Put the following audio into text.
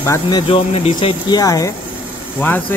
बाद में जो हमने डिसाइड किया है वहाँ से।